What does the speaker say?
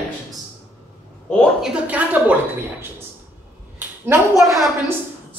Reactions or in the catabolic reactions. Now what happens?